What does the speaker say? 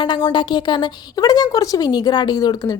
അങ്ങ് ഉണ്ടാക്കിയേക്കാന്ന്. ഇവിടെ ഞാൻ കുറച്ച് വിനീഗർ ആഡ് ചെയ്ത് കൊടുക്കുന്നുണ്ട്.